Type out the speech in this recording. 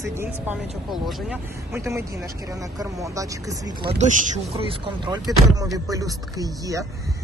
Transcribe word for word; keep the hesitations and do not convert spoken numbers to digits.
Сидінь з пам'яттю положення, мультимедійне шкіряне кермо, датчики світла, дощу, круїз-контроль, підкермові пелюстки є.